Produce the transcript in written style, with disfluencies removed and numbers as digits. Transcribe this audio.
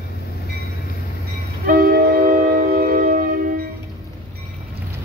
(no speech)